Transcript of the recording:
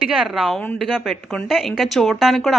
రౌండ్గా పెట్టుకుంటే ఇంకా చూడటానికి కూడా.